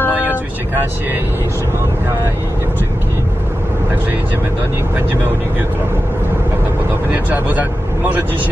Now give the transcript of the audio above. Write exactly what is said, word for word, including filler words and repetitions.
No i oczywiście Kasię i Szymonka i dziewczynki. Także jedziemy do nich, będziemy u nich jutro. Prawdopodobnie, czy albo za, może dzisiaj.